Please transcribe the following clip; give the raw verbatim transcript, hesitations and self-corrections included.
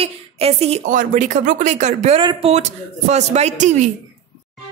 ऐसी ही और बड़ी खबरों को लेकर। Bureau report, First Bite T V.